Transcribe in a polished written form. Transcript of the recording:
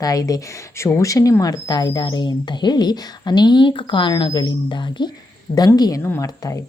ಇದೆ, ಶೋಷಣೆ ಮಾಡ್ತಾ ಇದ್ದಾರೆ ಅಂತ ಹೇಳಿ ಅನೇಕ ಕಾರಣಗಳಿಂದಾಗಿ ದಂಗೆಯನ್ನು ಮಾಡ್ತಾಯಿದ್ರು.